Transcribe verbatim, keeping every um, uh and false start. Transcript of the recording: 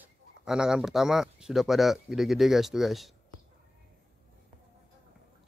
Anakan pertama sudah pada gede-gede guys tuh guys.